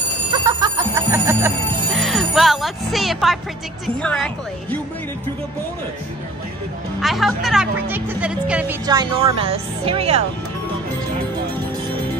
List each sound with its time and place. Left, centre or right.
0.4 s music: centre
3.8 s a woman's voice: centre
7.0 s speech: centre